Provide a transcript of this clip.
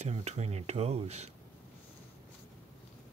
In between your toes.